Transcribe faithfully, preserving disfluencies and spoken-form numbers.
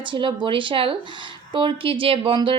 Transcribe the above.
ছিল বরিশাল টরকি যে বন্দর।